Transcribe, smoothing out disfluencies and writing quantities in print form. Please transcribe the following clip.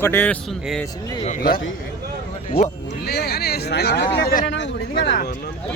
ఒకటి వేస్తుంది.